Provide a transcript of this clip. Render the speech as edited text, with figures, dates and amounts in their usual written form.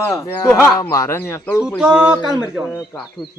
ડોહા. મારે નીકળવું તું તો કાલ મરી જવાનું. કાઠું.